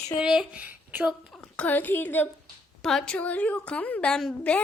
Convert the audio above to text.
Şöyle çok kaliteli de parçaları yok ama ben.